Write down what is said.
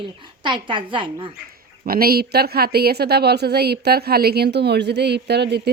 তাই তার যায় না। মানে ইফতার খাতে গেছে, তা বলছে যে ইফতার খালি কিন্তু মসজিদে ইফতারও দিতে।